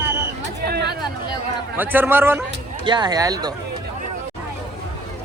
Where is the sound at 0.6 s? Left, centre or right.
Right.